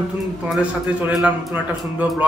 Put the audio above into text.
নতুন তোমাদের সাথে চলে এলাম নতুন একটা সুন্দর ব্লগ।